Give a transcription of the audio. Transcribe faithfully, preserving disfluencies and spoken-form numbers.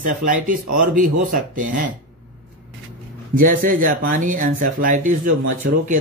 Encephalitis और भी हो सकते हैं, जैसे जापानी एन्सेफलाइटिस जो मच्छरों के।